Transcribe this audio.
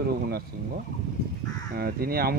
রঘুনাথ সিংহ। তিনি।